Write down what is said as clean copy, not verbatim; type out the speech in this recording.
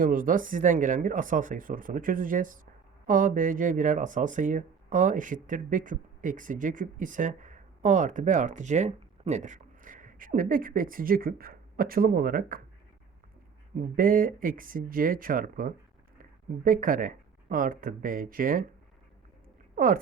Videomuzda sizden gelen bir asal sayı sorusunu çözeceğiz. A, B, C birer asal sayı. A eşittir B küp eksi C küp ise A artı B artı C nedir? Şimdi B küp eksi C küp açılım olarak B eksi C çarpı B kare artı BC artı